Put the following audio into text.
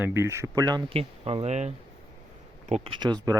Більші полянки, але поки що збираю.